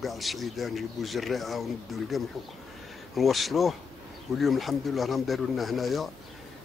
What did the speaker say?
كاع السعيدة نجيبوا الزراعة وندوا القمح ونوصلوه. واليوم الحمد لله راهم داروا لنا هنايا.